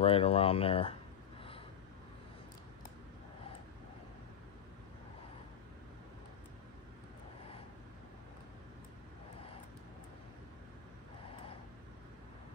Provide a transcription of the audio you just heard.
Right around there.